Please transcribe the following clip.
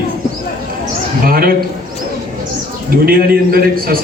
ભારત દુનિયાની અંદર એક.